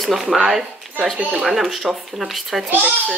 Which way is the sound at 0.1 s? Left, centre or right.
Centre.